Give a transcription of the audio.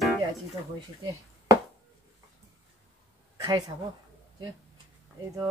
Aji toh hoise de. Khai sabo. Etu.